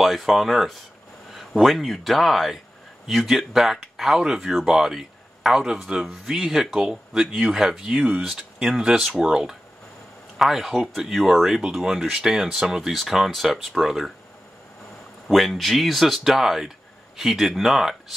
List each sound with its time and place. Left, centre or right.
0.0 s speech: centre
15.2 s speech: centre